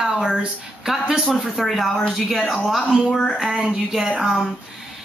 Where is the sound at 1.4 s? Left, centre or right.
Centre.